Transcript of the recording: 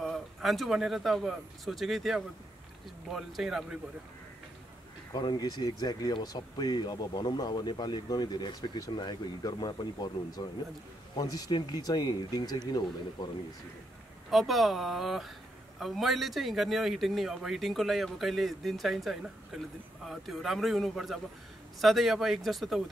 हान्छु भनेर त अब सोचेकै थिएँ, अब बल चाहिँ राम्रै पऱ्यो। करण केसी एक्ज्याक्टली अब सबै अब भनौँ न अब नेपालले एकदमै धेरै एक्सपेक्टेसन राखेको हिटरमा पनि पर्नुहुन्छ होइन, कन्सिस्टेन्टली चाहिँ हिटिङ चाहिँ किन हुँदैन करण केसीको? अब मैले चाहिँ गर्ने हिटिङ नै, अब हिटिङको लागि अब कहिले दिन चाहिन्छ होइन, कहिले दिन त्यो राम्रै हुनुपर्छ। अब सधैँ अब एक जस्तो त हुँदैन।